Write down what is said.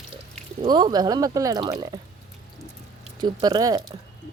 ഓ, ബഹളം വെക്കല്ലേടാ മോനെ. സൂപ്പറ്.